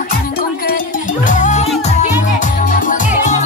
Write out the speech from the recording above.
Con qué.